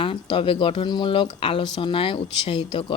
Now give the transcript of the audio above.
তবে গঠনমূলক আলোচনায় উৎসাহিত করে।